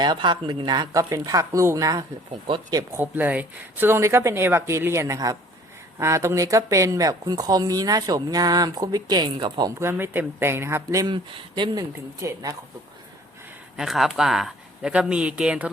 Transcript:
แล้วภาคหนึ่งนะ ก็เป็นภาคลูกนะ ผมก็เก็บครบเลย ส่วนตรงนี้ก็เป็นเอวาเกเลียนนะครับ ตรงนี้ก็เป็นแบบคุณคอมีน่าโฉมงามผู้ไม่เก่งกับผมเพื่อนไม่เต็มเต็งนะครับ เล่ม1 ถึง 7นะของ นะครับ แล้วก็มีเกมทด